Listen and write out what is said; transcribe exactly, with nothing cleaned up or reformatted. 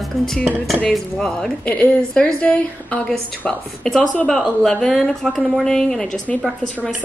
Welcome to today's vlog. It is Thursday, August twelfth. It's also about eleven o'clock in the morning and I just made breakfast for myself.